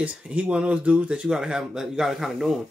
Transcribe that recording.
He one of those dudes that you gotta have, you gotta kind of know him.